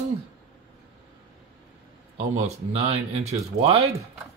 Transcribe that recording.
Almost 9 inches wide.